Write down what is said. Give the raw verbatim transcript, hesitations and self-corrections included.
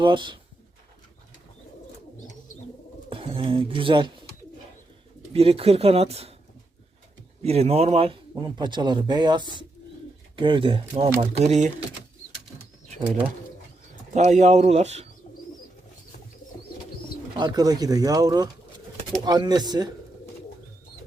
Var. Ee, güzel. Biri kır kanat. Biri normal. Bunun paçaları beyaz. Gövde normal gri. Şöyle. Daha yavrular. Arkadaki de yavru. Bu annesi.